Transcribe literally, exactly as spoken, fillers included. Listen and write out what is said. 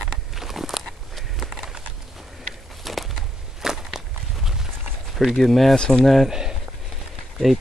Pretty good mass on that.